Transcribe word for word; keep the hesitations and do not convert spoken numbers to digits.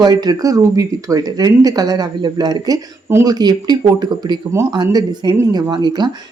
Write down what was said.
White இருக்குது, Ruby with white, ரெண்டு colour அவைலபிளாக இருக்குது. உங்களுக்கு எப்படி போட்டுக்க பிடிக்குமோ அந்த டிசைன் நீங்கள் வாங்கிக்கலாம்.